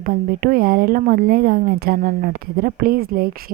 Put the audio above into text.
ಬಂದುಬಿಟ್ಟು ಯಾರೆಲ್ಲ ಮೊದಲನೇದಾಗಿ ನನ್ನ ಚಾನಲ್ ನೋಡ್ತಿದ್ದೀರಾ, ಪ್ಲೀಸ್ ಲೈಕ್.